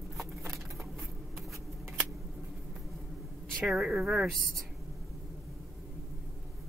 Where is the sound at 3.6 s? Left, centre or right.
Centre.